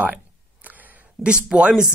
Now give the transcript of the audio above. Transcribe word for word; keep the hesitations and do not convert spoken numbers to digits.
This poem is.